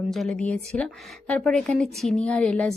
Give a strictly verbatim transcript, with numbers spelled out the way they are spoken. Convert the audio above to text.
জলে দিয়েছিলাম। তারপর এখানে চিনি আর এলাচ।